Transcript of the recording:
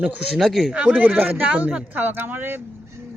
খুশি নাকি? কোটি কোটি টাকা দরকার নেই। ডাল ভাত খাওয়াক আমারে।